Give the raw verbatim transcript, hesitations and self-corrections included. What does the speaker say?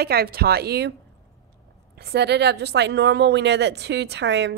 Like I've taught you, set it up just like normal. We know that two times